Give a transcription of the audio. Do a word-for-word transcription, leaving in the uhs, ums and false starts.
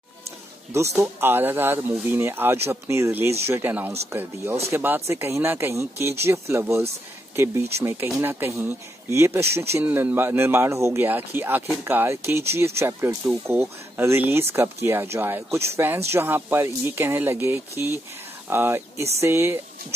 दोस्तों, are are are movie ने आज अपनी release date announce कर दी है। उसके बाद से कहीं ना कहीं के जी एफ लवर्स के बीच में कहीं ना कहीं ये प्रश्न चिन्ह निर्माण हो गया कि आखिरकार के जी F chapter two को रिलीज कब किया जाए। कुछ फैंस जहां पर ये कहने लगे कि इसे।